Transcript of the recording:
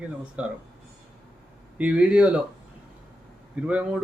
నమస్కారం. ఈ వీడియోలో 23.